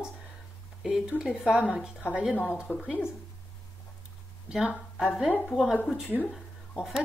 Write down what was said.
Et toutes les femmes qui travaillaient dans l'entreprise, bien, avaient pour coutume, en fait,